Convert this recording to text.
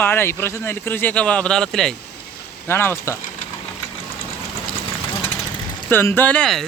പാഴായി. ഇപ്രാവശ്യം നെൽകൃഷിയൊക്കെ അവതാളത്തിലായി. ഇതാണ് അവസ്ഥ. ഇതെന്താല്ലേ?